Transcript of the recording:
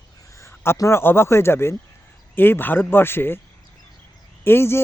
আপনারা অবাক হয়ে যাবেন, এই ভারতবর্ষে এই যে।